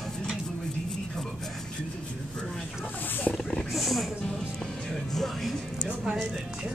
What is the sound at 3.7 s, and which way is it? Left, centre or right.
Music, centre.